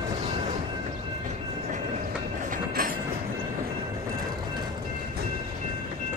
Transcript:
(no speech)